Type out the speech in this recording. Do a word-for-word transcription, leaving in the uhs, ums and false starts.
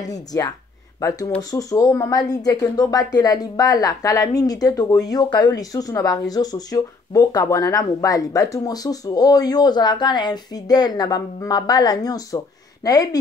Lydia. Bato mosusu: "Oh mama Lydia, kende obatela libala, kala mingi te tokoyoka yo lisusu na baréseaux sociaux bokabwana na mobali." Bato mosusu: "Oyo oh, ozalaka na infidèle na mabala nyonso." Nayebi.